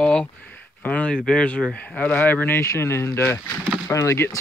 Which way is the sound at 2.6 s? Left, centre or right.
Left.